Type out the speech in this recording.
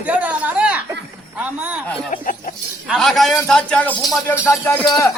தேவடா நானு. ஆமா. ஆகாயம் சாட்சியாக, பூமாதேவி சாட்சியாக.